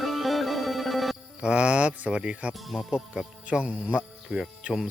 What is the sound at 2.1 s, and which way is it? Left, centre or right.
Speech, centre.